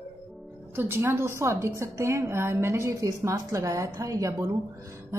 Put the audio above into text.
तो जी हाँ दोस्तों, आप देख सकते हैं मैंने जो फेस मास्क लगाया था या बोलूँ।